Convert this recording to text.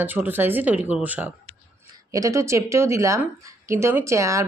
ছোটো সাইজই তৈরি করব সব। এটা একটু চেপটেও দিলাম, কিন্তু আমি আর।